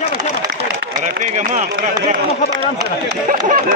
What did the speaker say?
رپېږه مه، خوره خوره.